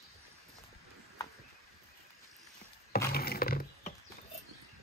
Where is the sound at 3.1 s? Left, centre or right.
Left.